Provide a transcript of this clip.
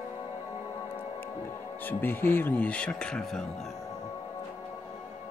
Ze beheren je chakravelden.